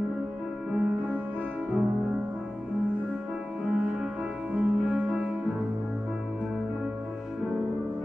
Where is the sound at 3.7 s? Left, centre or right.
Right.